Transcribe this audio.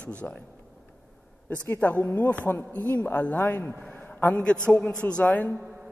Zu sein. Es geht darum, nur von ihm allein angezogen zu sein.